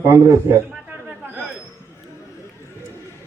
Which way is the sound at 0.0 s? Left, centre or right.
Right.